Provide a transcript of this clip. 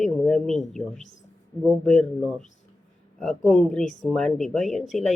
Yung mga mayors, governors, congressman, di ba? Yun sila.